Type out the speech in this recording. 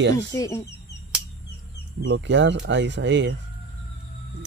Sí. Bloquear a Isaías.